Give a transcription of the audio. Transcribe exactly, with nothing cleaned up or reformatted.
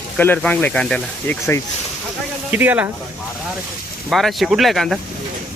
Colour चांगला आहे कांद्याला, एक साईज. किती गेला? बाराशे. कुठला आहे कांदा?